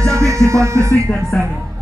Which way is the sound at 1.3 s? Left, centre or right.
Left.